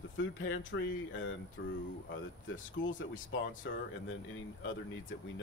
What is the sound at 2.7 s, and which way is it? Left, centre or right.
Speech, left.